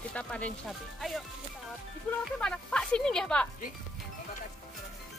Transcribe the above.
Kita panen cabai. Ayo kita. Ibu lewatnya mana? Pak, sini nggih, Pak.